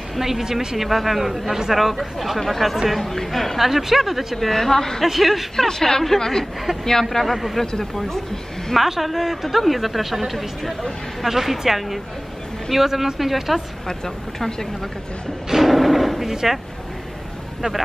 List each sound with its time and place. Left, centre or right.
0.2 s speech: centre
0.7 s a woman's voice: centre
4.4 s speech: centre
5.0 s speech: centre
5.6 s speech: centre
7.2 s a woman's voice: centre
7.8 s speech: centre
8.7 s a woman's voice: centre
13.8 s speech: centre
15.5 s a sound: centre
16.3 s speech: centre
17.6 s speech: centre